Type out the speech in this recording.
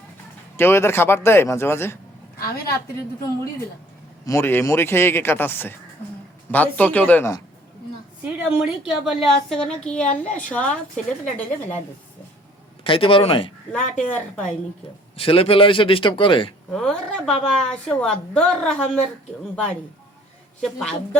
কেউ এদের খাবার দেয় মাঝে মাঝে? আমি রাত্রে দুটো মুড়ি দিলাম। মুড়ি, এই মুড়ি খেয়ে একে কাটাচ্ছে। ভাত তো কেউ দেয় না। সিঁড়ে মুড়ি কে বলে আসছে কেন কি আনলে সব ছেলে পেলে ঢেলে ফেলা দিচ্ছে। খাইতে পারো নাই? না, টের পাইনি কেউ। ছেলে পেলে এসে ডিস্টার্ব করে? ওরে বাবা, সে অদ্দর রহমের বাড়ি, সে পাদ্য।